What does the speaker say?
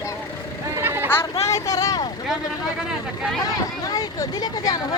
अरे नाही तर नाही दिले का जाणू?